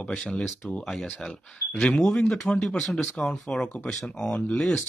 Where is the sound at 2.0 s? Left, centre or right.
Centre.